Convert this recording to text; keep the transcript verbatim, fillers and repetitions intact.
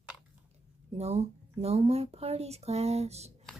No, no more parties, class.